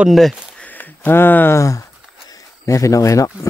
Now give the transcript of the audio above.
ນເດ້. ນີ້ພີ່ນ້ອງເອີຍເນາະ.